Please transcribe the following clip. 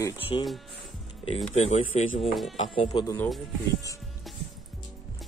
Ele pegou e fez a compra do novo kit.